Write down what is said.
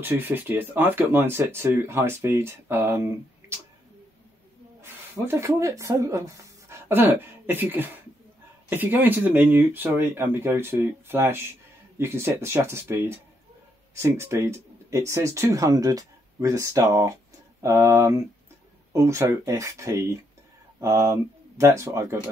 250th. I've got mine set to high speed. What do they call it? So I don't know. If you go into the menu, sorry, and we go to flash, you can set the shutter speed, sync speed. It says 200 with a star, auto FP. That's what I've got.